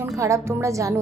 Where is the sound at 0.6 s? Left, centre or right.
Right.